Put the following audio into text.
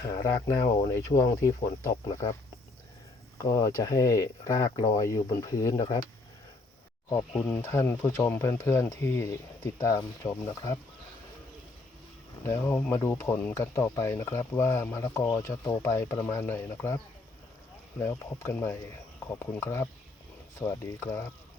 หารากเน่าในช่วงที่ฝนตกนะครับ ก็จะให้รากลอยอยู่บนพื้นนะครับ ขอบคุณท่านผู้ชมเพื่อนๆที่ติดตามชมนะครับ แล้วมาดูผลกันต่อไปนะครับ ว่ามะละกอจะโตไปประมาณไหนนะครับ แล้วพบกันใหม่ขอบคุณครับ สวัสดีครับ